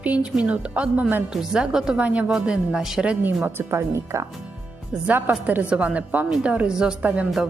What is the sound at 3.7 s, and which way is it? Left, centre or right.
Speech, right.